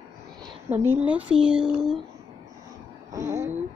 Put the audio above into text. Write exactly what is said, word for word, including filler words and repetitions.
Mommy love you.